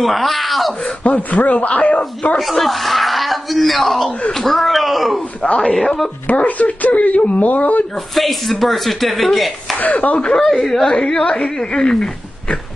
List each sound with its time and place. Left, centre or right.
0.0 s speech: centre
1.0 s speech: left
2.3 s speech: centre
5.6 s speech: centre
6.2 s speech: left
8.1 s speech: centre
9.9 s speech: left
10.5 s speech: centre